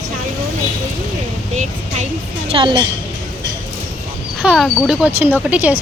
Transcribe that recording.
చాలా రోజులు అయిపోయి డేట్స్ టైమ్స్. చాలే. గుడికి వచ్చింది ఒకటి చేసి.